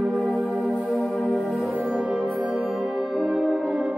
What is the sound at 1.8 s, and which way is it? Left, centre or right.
Music, centre.